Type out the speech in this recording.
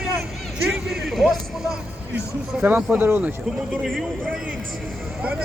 Тільки від Господа Ісуса Це вам подаруночок. Тому, дорогі українці,